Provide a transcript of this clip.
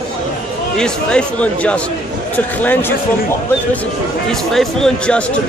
He is faithful and just to cleanse you from all. Listen, He's faithful and just to